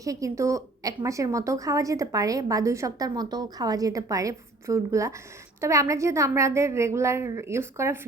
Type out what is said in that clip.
কিন্তু এক মাসের মতো খাওয়া যেতে পারে বা 2 সপ্তাহের মতো খাওয়া যেতে পারে ফ্রুটগুলা। তবে আমরা যেহেতু আমাদের রেগুলার ইউজ করা।